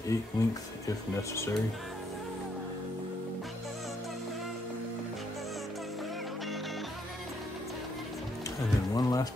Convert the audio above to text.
Length if necessary. And then one last